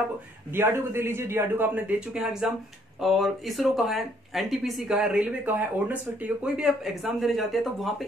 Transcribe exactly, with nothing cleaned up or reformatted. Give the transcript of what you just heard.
आप D R D O को दे लीजिए, D R D O का आपने दे चुके हैं एग्जाम, और इसरो का है, N T P C का है, रेलवे का है, ऑर्डिनेंस फैक्ट्री का, कोई भी आप एग्जाम देने जाते हैं तो वहां पे।